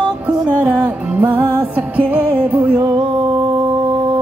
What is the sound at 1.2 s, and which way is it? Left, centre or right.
Music, right.